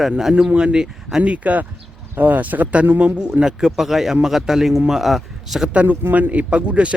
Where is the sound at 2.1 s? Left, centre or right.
Right.